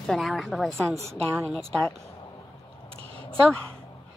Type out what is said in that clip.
To an hour before the sun's down and it's dark. So,